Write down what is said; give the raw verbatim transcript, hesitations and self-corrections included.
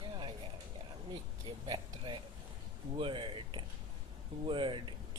Ja, ja, ja, mycket bättre. Word. Word.